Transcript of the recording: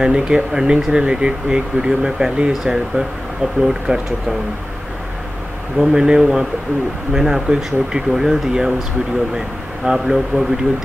यानी कि अर्निंग से रिलेटेड एक वीडियो मैं पहले ही इस चैनल पर अपलोड कर चुका हूँ। वो मैंने आपको एक शॉर्ट ट्यूटोरियल दिया उस वीडियो में, आप लोग वो वीडियो।